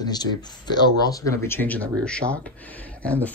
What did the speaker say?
It needs to be, oh, we're also going to be changing the rear shock and the